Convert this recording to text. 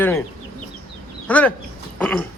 Miyim? Hadi.